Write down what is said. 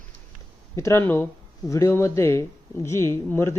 मित्रांनो, व्हिडिओमध्ये जी मर्द.